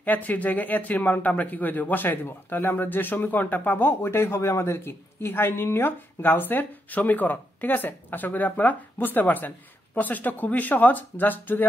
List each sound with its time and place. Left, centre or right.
0.0 s speech: left